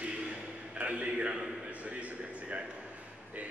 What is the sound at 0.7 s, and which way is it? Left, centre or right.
Speech, right.